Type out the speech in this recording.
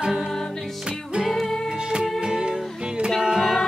And she will be loved.